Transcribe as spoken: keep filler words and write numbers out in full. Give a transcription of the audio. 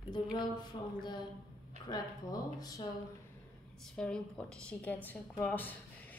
The rope from the grapple, so it's very important she gets across.